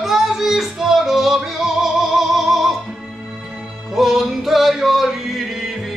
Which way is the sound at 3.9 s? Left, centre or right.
Centre.